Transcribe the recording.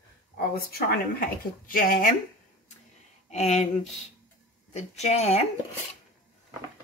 I was trying to make a jam, and the jam